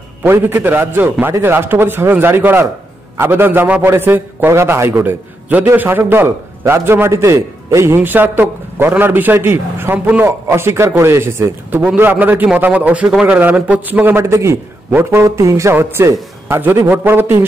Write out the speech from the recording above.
পরিপ্রেক্ষিতে রাজ্য মাটিতে রাষ্ট্রপতি শাসন জারি করার আবেদন জমা পড়েছে কলকাতা হাইকোর্টে। যদিও শাসক দল রাজ্য মাটিতে এই হিংসাত্মক ঘটনার বিষয়টি সম্পূর্ণ অস্বীকার করে এসেছে। তো বন্ধুরা, আপনাদের কি মতামত অবশ্যই কমেন্ট করে জানাবেন। পশ্চিমবঙ্গের মাটিতে কি ভোট পরবর্তী হিংসা হচ্ছে? আর যদি ভোট পরবর্তী হিংসা